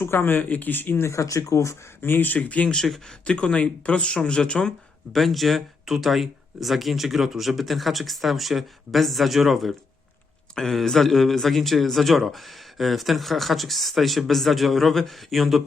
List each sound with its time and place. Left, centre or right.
0.0 s speech: left
0.9 s speech: left
2.0 s speech: left
2.6 s speech: centre
5.1 s speech: centre